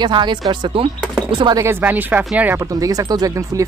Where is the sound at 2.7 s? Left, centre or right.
Right.